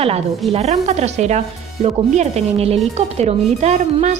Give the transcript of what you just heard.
Alado y la rampa trasera lo convierten en el helicóptero militar más